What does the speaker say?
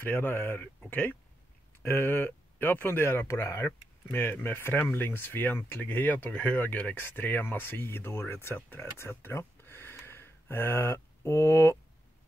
Fredag är okej. Jag funderar på det här med främlingsfientlighet och högerextrema sidor etc. etc. Och